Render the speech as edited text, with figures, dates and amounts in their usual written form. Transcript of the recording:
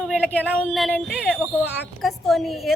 వీళ్ళకి ఎలా ఉందనంటే ఒక అక్కస్తోని.